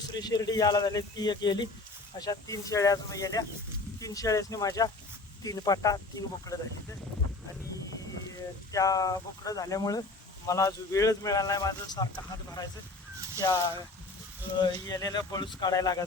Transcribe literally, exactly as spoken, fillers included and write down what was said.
दुसरी शिर्डी याला झाली, ती एक गेली. अशा तीन शेळ्या अजून गेल्या. तीन शेळ्यासनी माझ्या तीन पाटा, तीन बोकडं झाली तर. आणि त्या बोकडं झाल्यामुळं मला आज वेळच मिळाला नाही. माझं सारखं हात भरायचं, त्या अं, येलेल्या बळूस काढायला लागायचं.